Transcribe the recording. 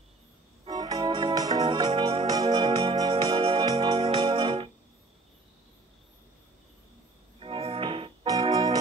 (no speech)